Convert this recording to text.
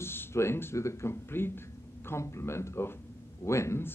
Strings with a complete complement of winds.